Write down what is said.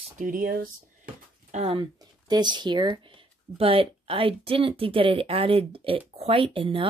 Studios, this here, but I didn't think that it added it quite enough.